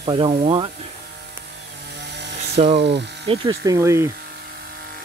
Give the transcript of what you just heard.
I don't want. So interestingly,